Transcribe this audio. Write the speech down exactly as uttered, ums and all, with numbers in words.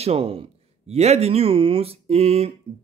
Hear the news in.